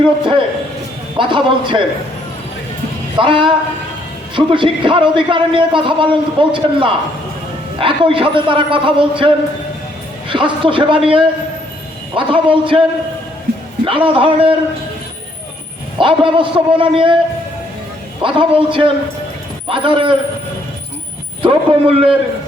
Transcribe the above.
বিরুদ্ধে কথা বলছেন। তারা শুধু শিক্ষার অধিকার নিয়ে কথা বলছেন না, একই সাথে তারা কথা বলছেন স্বাস্থ্যসেবা নিয়ে কথা বলছেন, নানা ধরনের অব্যবস্থাপনা নিয়ে কথা বলছেন, বাজারের দ্রব্যমূল্যের।